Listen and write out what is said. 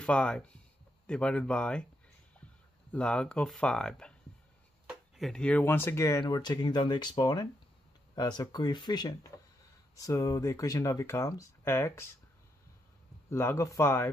5 divided by log of 5. And here once again, we're taking down the exponent as a coefficient. So the equation now becomes x log of 5.